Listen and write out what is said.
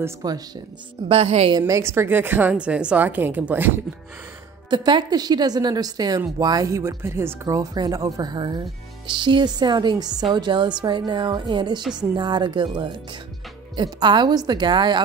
Questions. But hey, it makes for good content, so I can't complain. The fact that she doesn't understand why he would put his girlfriend over her, she is sounding so jealous right now, and it's just not a good look. If I was the guy, I